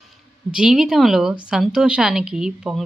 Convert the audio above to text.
జీవితంలో సంతోషానికి.